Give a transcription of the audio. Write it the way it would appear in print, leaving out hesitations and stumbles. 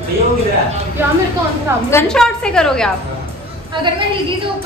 यार मेरे को गन शॉट से करोगे आप? अगर मैं हिल गई तो।